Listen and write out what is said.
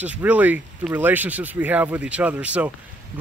Just really the relationships we have with each other. So.